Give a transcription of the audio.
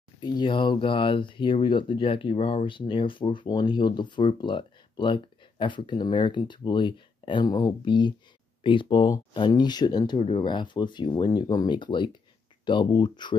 Yo guys, here we got the Jackie Robertson Air Force One. He was the first black African American to play MLB baseball. And you should enter the raffle. If you win, you're gonna make like double, triple.